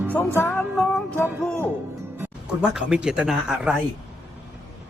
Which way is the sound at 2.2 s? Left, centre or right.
Centre.